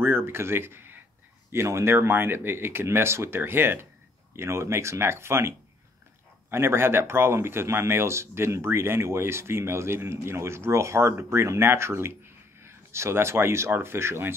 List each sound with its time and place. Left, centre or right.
0.0 s a sound: right
1.5 s speech: right
6.5 s speech: right